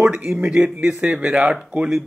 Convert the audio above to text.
Would immediately say Virat Kohli.